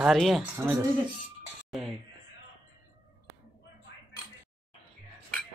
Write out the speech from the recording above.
आ रही है हमें तो।